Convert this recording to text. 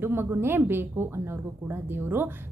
ಮಗುನೇ ಬೇಕು ಅನ್ನೋರ್ಗೂ ಕೂಡ ದೇವರು.